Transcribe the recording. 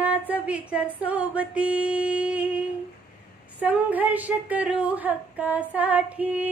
विचार सोबती, संघर्ष करू हक्कासाठी.